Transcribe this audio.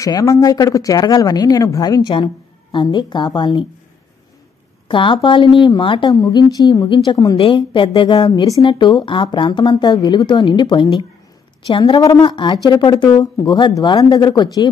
క్షేమంగా ఇక్కడకు చేరగలవని నేను భావించాను అంది కాపాలిని. కాపాలిని మాట ముగించి ముగించకముందే పెద్దగా మెరిసినట్టు ఆ ప్రాంతమంతా వెలుగుతో నిండిపోయింది. చంద్రవర్మ ఆశ్చర్యపడుతూ గుహ ద్వారం దగ్గరకొచ్చి.